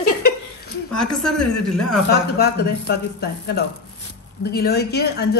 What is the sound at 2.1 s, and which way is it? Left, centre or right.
Speech, left.